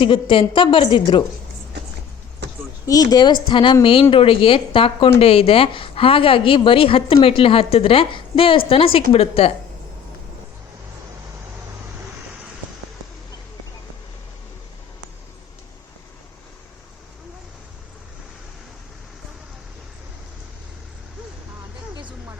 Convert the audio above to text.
ಸಿಗುತ್ತೆ ಅಂತ ಬರೆದಿದ್ರು. ಈ ದೇವಸ್ಥಾನ ಮೇನ್ ರೋಡಿಗೆ ತಾಕ್ಕೊಂಡೇ ಇದೆ. ಹಾಗಾಗಿ ಬರೀ 10 ಮೆಟ್ಲು ಹತ್ತಿದ್ರೆ ದೇವಸ್ಥಾನ ಸಿಕ್ಬಿಡುತ್ತೆ.